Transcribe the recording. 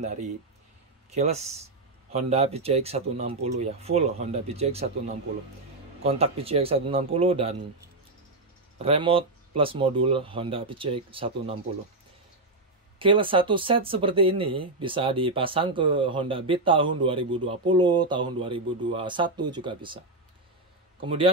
Dari keyless Honda PCX 160 ya, full Honda PCX 160. Kontak PCX 160 dan remote plus modul Honda PCX 160. Keyless satu set seperti ini bisa dipasang ke Honda Beat tahun 2020, tahun 2021 juga bisa. Kemudian